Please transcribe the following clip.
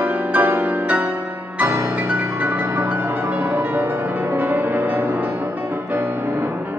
(no speech)